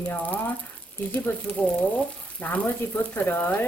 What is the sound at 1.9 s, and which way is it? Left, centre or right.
Frying, left.